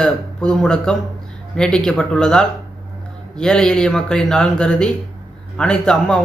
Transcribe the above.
பொது முடக்கம் நீட்டிக்கப்பட்டுள்ளதால் ஏழை எளிய மக்களின் நலன் கருதி அனைத்து அம்மா.